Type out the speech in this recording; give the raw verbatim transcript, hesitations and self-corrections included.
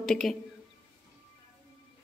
থেকে।